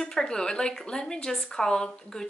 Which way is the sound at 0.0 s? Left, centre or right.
Centre.